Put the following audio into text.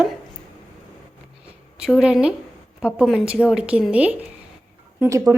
చూడండి, పప్పు మంచిగా ఉడికింది. ఇంక ఇప్పుడు.